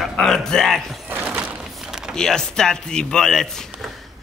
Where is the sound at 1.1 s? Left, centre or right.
Centre.